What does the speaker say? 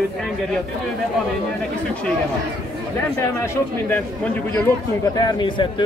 Engedi a tüdőbe, amennyire neki szüksége van. Az ember már sok mindent mondjuk, hogy loptunk a természettől.